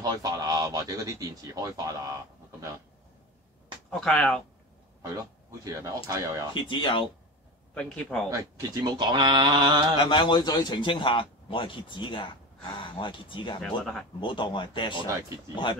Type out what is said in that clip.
開發啊，或者嗰啲電池開發啊，咁樣。屋企有。係咯，好似係咪屋企又有啊？蠍子有， Blinky Pro。喂，蠍子冇講啦。係咪？我要再澄清下，我係蠍子㗎，啊，我係蠍子㗎，唔好我都係唔好當我係 Dash 我都係蠍子。我係。